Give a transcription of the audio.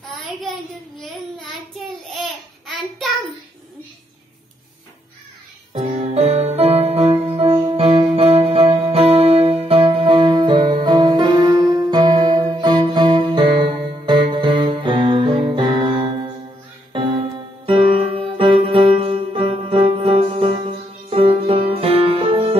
I'm going to play natural A and thumb.